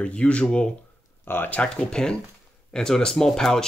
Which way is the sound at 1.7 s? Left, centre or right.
Centre.